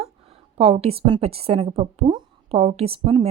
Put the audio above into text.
పావు tea spoon పచ్చిశనగపప్పు, పావు టీ స్పూన్.